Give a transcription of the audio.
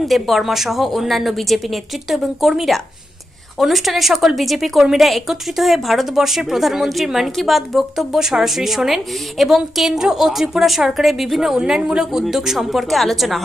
দেববর্মা সহ অন্যান্য বিজেপি নেতৃত্ব এবং কর্মীরা। অনুষ্ঠানে সকল বিজেপি কর্মীরা একত্রিত হয়ে ভারতবর্ষের প্রধানমন্ত্রীর মন কি বাত বক্তব্য সরাসরি শোনেন এবং কেন্দ্র ও ত্রিপুরা সরকারের বিভিন্ন উন্নয়নমূলক উদ্যোগ সম্পর্কে আলোচনা হয়।